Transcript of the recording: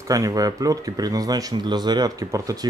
Тканевые оплетки предназначены для зарядки портативных.